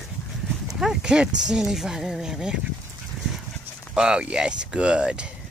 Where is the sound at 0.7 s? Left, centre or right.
Centre.